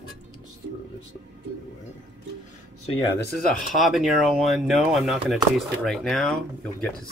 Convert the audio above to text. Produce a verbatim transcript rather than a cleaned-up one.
Let's throw this little bit away. So yeah, this is a habanero one. No, I'm not gonna taste it right now. You'll get to